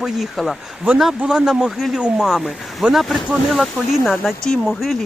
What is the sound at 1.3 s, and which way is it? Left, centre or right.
Speech, centre.